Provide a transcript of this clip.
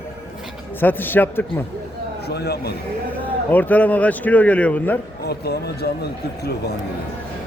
Satış yaptık mı? Şu an yapmadım. Ortalama kaç kilo geliyor bunlar? Ortalama canlı 40 kilo falan geliyor.